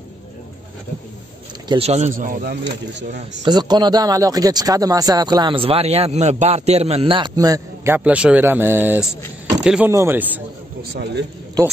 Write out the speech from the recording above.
Kelisha olmaymizmi? Odam bilan kelishaveramiz. Qiziqqan odam aloqaga chiqadi, maslahat qilamiz. Variantmi, bartermi, naqdmi, gaplashaveramiz. Telefon nomeringiz? 90.